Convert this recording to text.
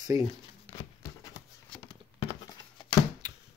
See.